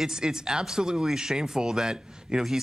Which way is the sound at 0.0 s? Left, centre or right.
Centre.